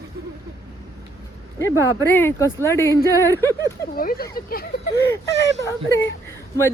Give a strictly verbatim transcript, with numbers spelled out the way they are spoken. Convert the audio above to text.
ए बापरे, कसला डेंजर! ए बापरे.